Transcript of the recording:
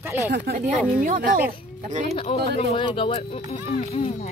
Diha ninyo to. Oh, ano gaway.